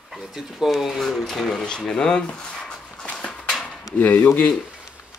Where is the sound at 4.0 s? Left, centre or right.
Left.